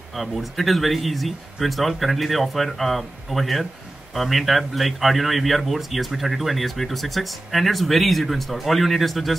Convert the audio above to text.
boards. It is very easy to install. Currently they offer over here main tab like Arduino AVR boards, ESP32 and ESP8266, and it's very easy to install. All you need is to just